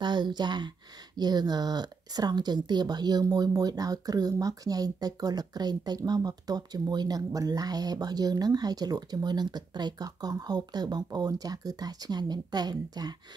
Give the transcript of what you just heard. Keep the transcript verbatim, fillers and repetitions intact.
ទៅចា។ យើងស្រង់ជើងទារបស់យើងមួយមួយដោយគ្រឿងមក ខ្ញីបន្តិច គល់ក្រែងបន្តិចមក មកផ្ទាប់ជាមួយនឹងបន្លែរបស់យើងហ្នឹង ហើយជ្រលក់ជាមួយនឹងទឹកត្រីកោះកុងហូបទៅបងប្អូនចា គឺថាឆ្ងាញ់មែនតែនចា។